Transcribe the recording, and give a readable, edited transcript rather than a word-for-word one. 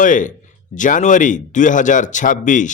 জানুয়ারি 2026।